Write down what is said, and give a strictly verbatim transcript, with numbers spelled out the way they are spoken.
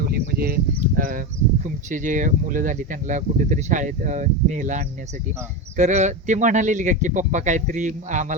म्हणजे अं, तुमचे जे मुलं झाली त्यांना कुठेतरी शाळेत अं, न्यायला आणण्यासाठी, हा. तर अं, ते म्हणालेले का की पप्पा काहीतरी आम्हाला.